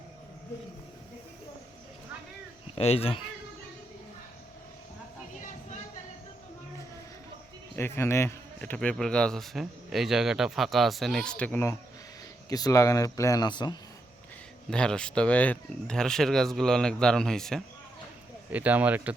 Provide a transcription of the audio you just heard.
এই যে এখানে একটা পেঁপের গাছ আছে, এই জায়গাটা ফাঁকা আছে, নেক্সটে কোনো কিছু লাগানোর প্ল্যান আছে। ঢেঁড়স, তবে ঢেঁড়সের গাছগুলো অনেক দারুণ হয়েছে। এটা আমার একটা।